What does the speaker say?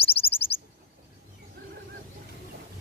(no speech)